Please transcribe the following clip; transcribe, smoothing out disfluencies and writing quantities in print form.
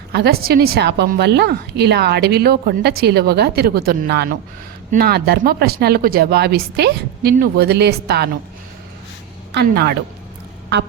అగస్త్యుని శాపం వల్ల ఇలా అడవిలో కొండ చీలువగా తిరుగుతున్నాను. నా ధర్మ ప్రశ్నలకు జవాబిస్తే నిన్ను వదిలేస్తాను అన్నాడు.